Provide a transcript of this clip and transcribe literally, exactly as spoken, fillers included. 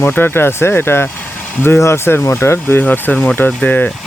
মোটরটা আছে, এটা দুই হর্সের মোটর। দুই হর্সের মোটর দিয়ে।